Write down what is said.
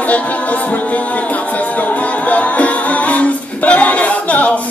Else we're thinking nonsense, don't get that used. No, no, no.